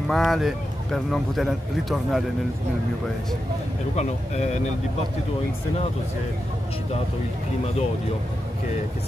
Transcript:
Male per non poter ritornare nel mio paese. Lucano, nel dibattito in Senato si è citato il clima d'odio che